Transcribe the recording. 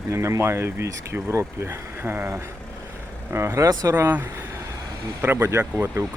Немає військ в Європі агресора. Треба дякувати Україні.